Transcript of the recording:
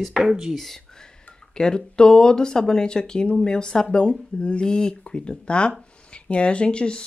Desperdício. Quero todo o sabonete aqui no meu sabão líquido, tá? E aí, a gente